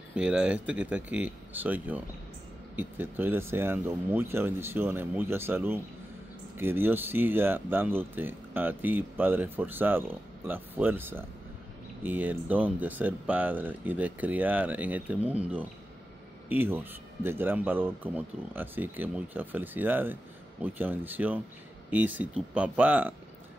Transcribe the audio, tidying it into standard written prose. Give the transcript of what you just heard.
Mira, este que está aquí soy yo. Y te estoy deseando muchas bendiciones, mucha salud. Que Dios siga dándote a ti, Padre esforzado, la fuerza y el don de ser padre y de criar en este mundo hijos de gran valor como tú. Así que muchas felicidades, mucha bendición. Y si tu papá